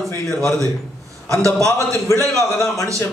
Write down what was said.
Failure வருது. அந்த பாவத்தின் விளைவாக தான் மனுஷன்.